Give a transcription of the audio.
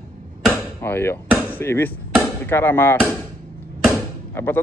Aí, ó. Serviço de cara macho. Vai botando.